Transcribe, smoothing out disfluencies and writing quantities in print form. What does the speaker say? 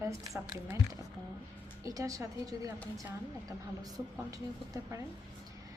Best supplement. এবং এটার সাথে যদি আপনি চান একটা ভালো স্যুপ কন্টিনিউ করতে পারেন।